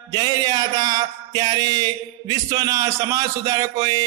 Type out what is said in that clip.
જઈ રહ્યા હતા, ત્યારે વિશ્વના સમાજ સુધારકોએ.